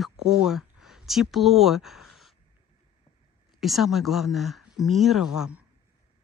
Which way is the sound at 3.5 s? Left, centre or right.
Centre.